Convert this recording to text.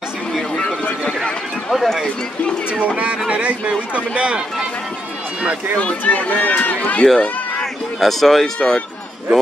See we put it together. Okay. Hey, 209 in that 8, man. We coming down. See my KO with 209. Man. Yeah. I saw he start going.